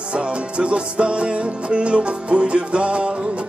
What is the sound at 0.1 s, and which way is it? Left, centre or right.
Music, right.